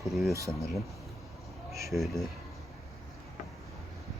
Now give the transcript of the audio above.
Kuruyor sanırım. Şöyle.